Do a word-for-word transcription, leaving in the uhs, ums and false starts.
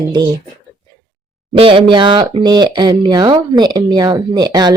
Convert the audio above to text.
လေးနှစ်အမြောက်နှစ်အမြောက်နှစ်အမြောက်နှစ်အ